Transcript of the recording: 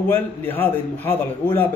لهذه المحاضرة الأولى.